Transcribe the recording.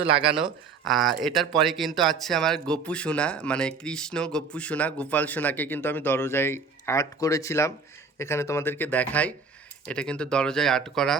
লাগানো। আর এটার পরে কিন্তু আছে আমার গোপু সোনা, মানে কৃষ্ণ গোপু সোনা, গোপাল সোনাকে কিন্তু আমি দরজায় আর্ট করেছিলাম। এখানে তোমাদেরকে দেখাই, এটা কিন্তু দরজায় আর্ট করা।